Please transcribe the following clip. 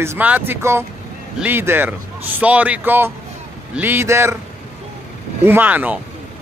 Carismatico, leader storico, leader umano.